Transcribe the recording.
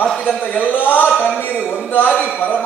ಹಾಕಿದಂತ ಎಲ್ಲಾ ಕಣ್ಣೀರು ಒಂದಾಗಿ ಪರಮ.